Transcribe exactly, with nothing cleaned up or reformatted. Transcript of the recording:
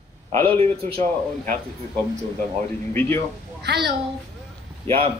Hallo liebe Zuschauer und herzlich willkommen zu unserem heutigen Video. Hallo. Ja,